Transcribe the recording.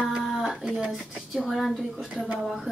Jest z Cicholandu i kosztowała